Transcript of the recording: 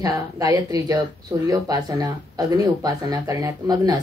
गायत्री जप, सूर्योपासना, अग्नि उपासना करण्यात मग्न.